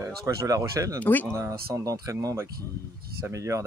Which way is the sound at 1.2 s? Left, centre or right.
Right.